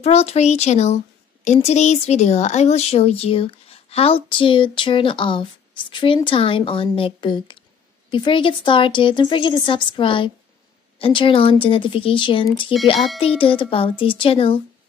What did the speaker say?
Pro3 channel. In today's video, I will show you how to turn off screen time on MacBook. Before you get started, don't forget to subscribe and turn on the notification to keep you updated about this channel.